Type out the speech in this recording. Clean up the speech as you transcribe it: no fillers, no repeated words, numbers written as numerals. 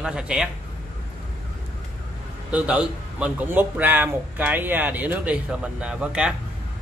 Nó sạch sẽ. Tương tự mình cũng múc ra một cái đĩa nước đi rồi mình vớt cá.